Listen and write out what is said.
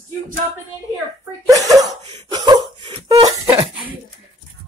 You jumping in here freaking out.